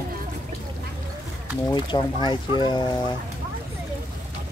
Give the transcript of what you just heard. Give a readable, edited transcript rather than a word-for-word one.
មួយចង់ប្រហែលជា។